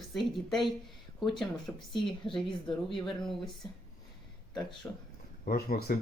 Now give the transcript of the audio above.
Всіх дітей хочемо, щоб всі живі, здорові вернулися. Так що Ваш Максим.